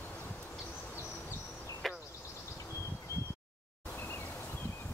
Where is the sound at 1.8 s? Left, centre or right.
Centre.